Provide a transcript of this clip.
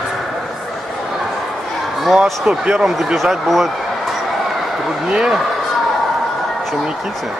Ну а что, первым добежать было труднее, чем Никите?